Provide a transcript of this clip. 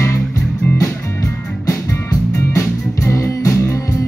(no speech)